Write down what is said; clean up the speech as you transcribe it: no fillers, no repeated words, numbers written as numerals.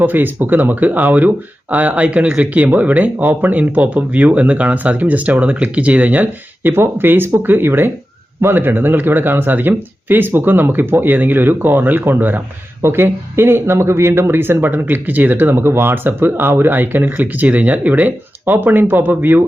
ഇപ്പോൾ ഫേസ്ബുക്ക് നമുക്ക് ആ ഒരു ഐക്കണിൽ ക്ലിക്ക് ചെയ്യുമ്പോൾ ഇവിടെ open in popup view എന്ന് കാണാൻ സാധിക്കും. ജസ്റ്റ് അവിടെ ഒന്ന് ക്ലിക്ക് ചെയ്ത് കഴിഞ്ഞാൽ ഇപ്പോൾ ഫേസ്ബുക്ക് ഇവിടെ വന്നിട്ടുണ്ട്. നിങ്ങൾക്ക് ഇവിടെ കാണാൻ സാധിക്കും. ഫേസ്ബുക്ക് നമുക്കിപ്പോൾ ഏതെങ്കിലും ഒരു കോർണറിൽ കൊണ്ടുവരാം. ഓക്കെ, ഇനി നമുക്ക് വീണ്ടും recent button click ചെയ്തിട്ട് നമുക്ക് വാട്സപ്പ് ആ ഒരു ഐക്കണിൽ ക്ലിക്ക് ചെയ്ത് കഴിഞ്ഞാൽ ഇവിടെ open in popup view.